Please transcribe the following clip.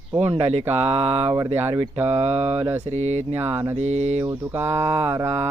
Pundalika वरदे हर विठ्ठल, श्री ज्ञानदेव तुकाराम.